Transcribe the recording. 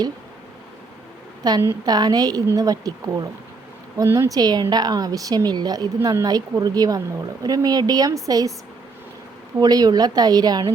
താനേ ഇന്ന് വറ്റിക്കോളും. ഒന്നും ചെയ്യേണ്ട ആവശ്യമില്ല. ഇത് നന്നായി കുറുകി വന്നോളും. ഒരു മീഡിയം സൈസ് പുളിയുള്ള തൈരാണ്.